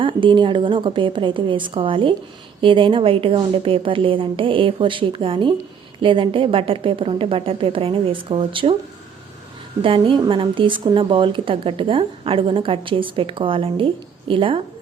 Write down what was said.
దీని అడుగున ఒక పేపర్ అయితే వేసుకోవాలి. ఏదైనా వైట్గా ఉండే పేపర్, లేదంటే A4 sheet కానీ, లేదంటే బటర్ పేపర్ ఉంటే బటర్ పేపర్ అయినా వేసుకోవచ్చు. దాన్ని మనం తీసుకున్న బౌల్కి తగ్గట్టుగా అడుగున కట్ చేసి పెట్టుకోవాలండి. ఇలా.